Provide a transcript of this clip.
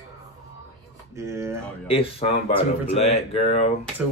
Yeah. Oh, yeah. It's something about a black girl.